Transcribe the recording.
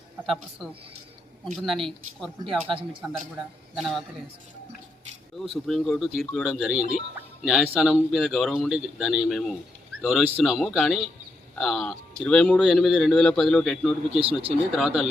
ఆ తపస్సు ఉంటుందని కోరుకుంటే అవకాశం ఇచ్చిన అందరికీ కూడా ధన్యవాదాలు తెలియజేస్తున్నాను. సుప్రీంకోర్టు తీర్పు ఇవ్వడం జరిగింది. న్యాయస్థానం మీద గౌరవం ఉండి దాన్ని మేము గౌరవిస్తున్నాము. కానీ 23/8/2010లో టెట్ నోటిఫికేషన్ వచ్చింది. తర్వాత.